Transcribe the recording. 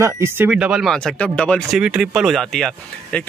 ना इससे भी डबल मान सकते हो, डबल से भी ट्रिपल हो जाती है। एक।